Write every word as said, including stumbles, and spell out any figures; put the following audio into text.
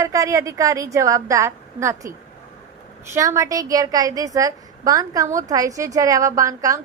સરકારી અધિકારી જવાબદાર નથી. શા માટે ગેરકાયદેસર બાંધકામો થાય છે? જ્યારે આવા બાંધકામ